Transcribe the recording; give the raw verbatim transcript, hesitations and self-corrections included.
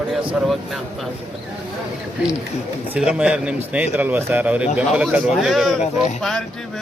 ಸರ್ವಜ್ಞ ಅಂತ. ಸಿದ್ದರಾಮಯ್ಯ ನಿಮ್ಮ ಸ್ನೇಹಿತರಲ್ವಾ ಸರ್? ಅವ್ರಿಗೆ ಬೆಂಬಲಕ್ಕಾದ್ರೂ ಹೋಗ್ಲೇಬೇಕಲ್ಲ ಸರ್? ಪಾರ್ಟಿ.